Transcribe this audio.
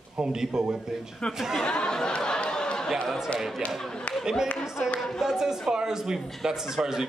Home Depot webpage. Yeah, that's right. Yeah. It made me say That's as far as we've.